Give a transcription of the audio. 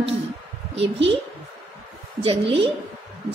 ये भी जंगली।